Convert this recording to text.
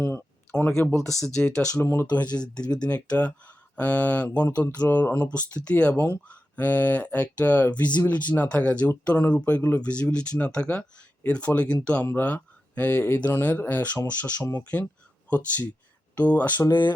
অনেকে বলতেছে যে এটা আসলে মূলত হয়েছে যে দীর্ঘদিন একটা গণতন্ত্র অনুপস্থিতি এবং একটা ভিজিবিলিটি না থাকা, যে উত্তরণের উপায়গুলো ভিজিবিলিটি না থাকা, এর ফলে কিন্তু আমরা এই ধরনের সমস্যার সম্মুখীন হচ্ছি। তো আসলে।